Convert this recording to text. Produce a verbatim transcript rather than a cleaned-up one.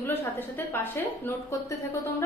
সাথে সাথে পাশে নোট করতে থাকো তোমরা।